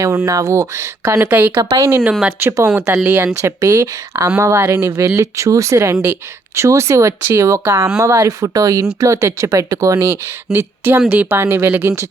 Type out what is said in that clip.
ఉన్నావు కనుక ఇకపై నిన్ను మర్చిపోము తల్లి అని చెప్పి అమ్మవారిని వెళ్ళి చూసి రండి. చూసి వచ్చి ఒక అమ్మవారి ఫోటో ఇంట్లో తెచ్చిపెట్టుకొని నిత్యం దీపాన్ని వెలిగించి.